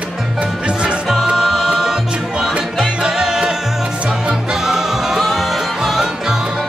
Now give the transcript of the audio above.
This is what you wanted, baby. So I'm gone, gone.